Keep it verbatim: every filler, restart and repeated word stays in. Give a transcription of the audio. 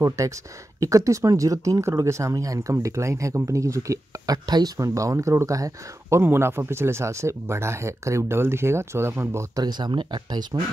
Tax इकतीस point zero तीन करोड़ के सामने यहाँ इनकम डिक्लाइन है कंपनी की, जो कि अट्ठाईस पॉइंट बावन करोड़ का है और मुनाफा पिछले साल से बढ़ा है, करीब डबल दिखेगा, चौदह पॉइंट बहत्तर के सामने अट्ठाईस पॉइंट।